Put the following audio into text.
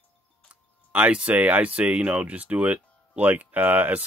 I say, you know, just do it like as